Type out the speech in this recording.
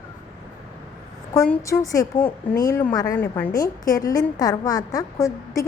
కొంచెం సేపు నీళ్ళు మరగనివ్వండి. కెర్లిన తర్వాత కొద్దిగా.